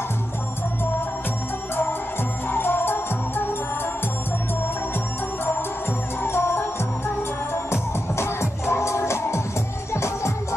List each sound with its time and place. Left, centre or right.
2.5 s music: left
6.2 s music: left
7.7 s music: left